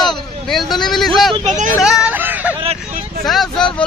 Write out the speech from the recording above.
Bell तो नहीं मिली sir? Sir sir.